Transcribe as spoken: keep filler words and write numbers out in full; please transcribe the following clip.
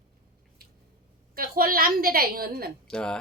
ก็คนล้ำได้ได้เงินนั่น เหรอ